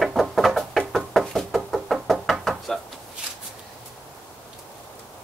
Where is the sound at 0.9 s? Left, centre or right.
Centre.